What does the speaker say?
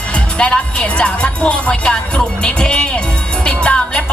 ได้รับเกียรติจากท่านผู้อำนวยการกลุ่มนิเทศ ติดตามและ